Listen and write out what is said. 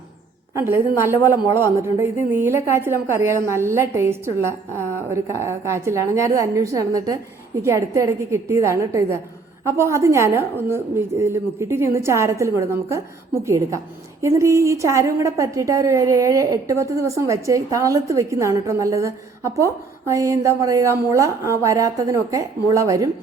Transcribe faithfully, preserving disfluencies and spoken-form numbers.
കണ്ടല്ലോ, ഇത് നല്ലപോലെ മുള വന്നിട്ടുണ്ട്. ഇത് നീലക്കാച്ചിൽ നമുക്കറിയാലോ, നല്ല ടേസ്റ്റുള്ള ഒരു കാച്ചിലാണ്. ഞാനിത് അന്വേഷിച്ച് നടന്നിട്ട് എനിക്ക് അടുത്ത ഇടയ്ക്ക് കിട്ടിയതാണ് കേട്ടോ ഇത്. അപ്പോൾ അത് ഞാൻ ഒന്ന് ഇതിൽ മുക്കിയിട്ട് ഇനി ഒന്ന് ചാരത്തിലും കൂടെ നമുക്ക് മുക്കിയെടുക്കാം. എന്നിട്ട് ഈ ചാരവും കൂടെ പറ്റിയിട്ട് ഒരു ഏഴ് എട്ട് പത്ത് ദിവസം വെച്ച് തണലത്ത് വെക്കുന്നതാണ് കേട്ടോ നല്ലത്. അപ്പോൾ എന്താ പറയുക, മുള വരാത്തതിനൊക്കെ മുള വരും.